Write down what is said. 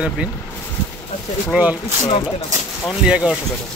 Print, floral, only 1100 টাকা।